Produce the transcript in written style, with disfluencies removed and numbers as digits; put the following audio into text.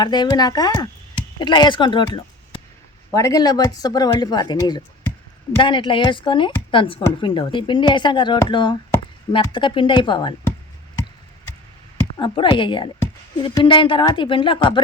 వడదేవినాక ఇట్లా వేసుకోండి రోట్లో. వడగిన్నెలో పోసి శుభ్రం వళ్ళిపోతాయి నీళ్ళు. దాన్ని ఇట్లా వేసుకొని దంచుకోండి, పిండి అవుతుంది. ఈ పిండి వేసాక రోట్లో మెత్తగా పిండి అయిపోవాలి. అప్పుడు అవి వేయాలి. ఇది పిండి అయిన తర్వాత ఈ పిండిలో కొబ్బరి.